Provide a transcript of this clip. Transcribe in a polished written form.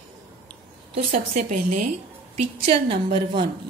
तो सबसे पहले पिक्चर नंबर 1।